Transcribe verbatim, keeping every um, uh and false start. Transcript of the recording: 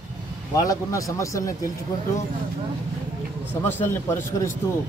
వాళ్ళకున్న సమస్యల్ని తెలుసుకుంటూ సమస్యల్ని పరిష్కరిస్తూ.